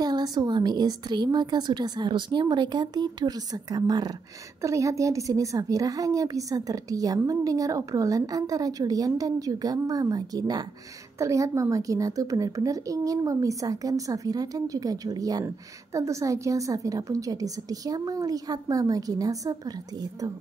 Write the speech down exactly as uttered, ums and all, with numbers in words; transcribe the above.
Adalah suami istri, maka sudah seharusnya mereka tidur sekamar. Terlihat ya di sini Safira hanya bisa terdiam mendengar obrolan antara Julian dan juga Mama Gina. Terlihat Mama Gina tuh benar-benar ingin memisahkan Safira dan juga Julian. Tentu saja Safira pun jadi sedih ya melihat Mama Gina seperti itu.